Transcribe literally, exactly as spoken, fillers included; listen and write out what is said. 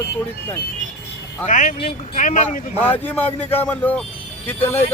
तोडीत नाही. काय नेमकं काय मागणी तुमची? माझी मागणी काय म्हणलो की त्यांना एक.